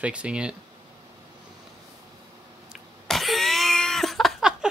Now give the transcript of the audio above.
Fixing it.